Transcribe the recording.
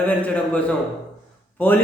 నెరవేర్చడం కోసం.